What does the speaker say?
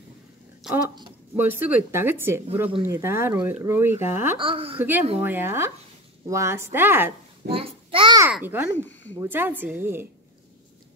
뭘 쓰고 있다, 그치? 물어봅니다. 로이가. 그게 뭐야? What's that? What's that? 이건 모자지.